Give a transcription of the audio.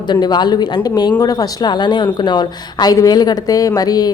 వాళ్ళు అంటే మేము కూడా ఫస్ట్లో అలానే అనుకునేవాళ్ళం. 5,000 కడితే మరి.